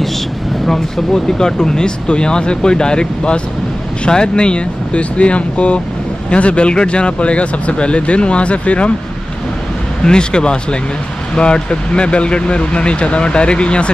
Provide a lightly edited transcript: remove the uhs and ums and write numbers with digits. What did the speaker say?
From Subotica to Nish, तो यहाँ से कोई डायरेक्ट बस शायद नहीं है, तो इसलिए हमको यहाँ से बेलग्रेड जाना पड़ेगा सबसे पहले, then वहाँ से फिर हम निश के बस लेंगे। बट मैं बेलग्रेड में रुकना नहीं चाहता, मैं डायरेक्टली यहाँ से।